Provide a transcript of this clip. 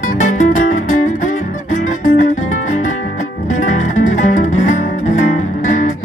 (no speech)